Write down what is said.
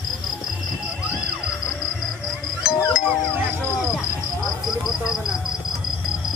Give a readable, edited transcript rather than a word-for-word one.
করতে হবে না।